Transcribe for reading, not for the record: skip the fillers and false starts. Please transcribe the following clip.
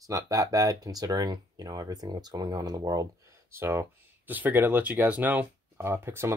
It's not that bad considering, you know, everything that's going on in the world. So just figured I'd let you guys know. Pick some of